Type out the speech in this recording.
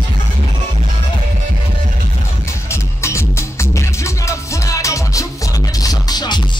If you got a flag, I want you fucking shot.